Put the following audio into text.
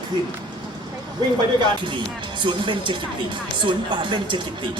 ขึ้น วิ่งไปด้วยกัน พินีสวนเบญจกิติ สวนป่าเบญจกิติ